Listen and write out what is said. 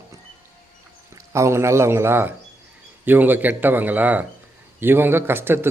அவங்க நல்லவங்களா, இவங்க கெட்டவங்களா, இவங்க கஷ்டத்துக்கு.